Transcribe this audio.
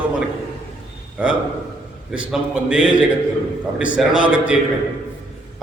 మనకి. కృష్ణం వందే జగద్గురు. కాబట్టి శరణాగతి చేయటమే.